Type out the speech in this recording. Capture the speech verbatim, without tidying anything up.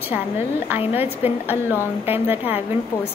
Channel. I know it's been a long time that I haven't posted.